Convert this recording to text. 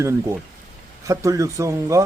곳, 카톨릭 성가.